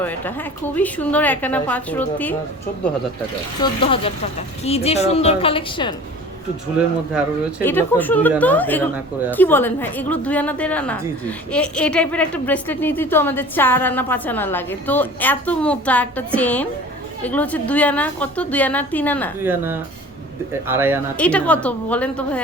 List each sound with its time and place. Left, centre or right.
0.0 s a woman's voice: centre
3.6 s speech: centre
7.1 s a woman's voice: centre
19.4 s speech: centre
21.2 s a woman's voice: centre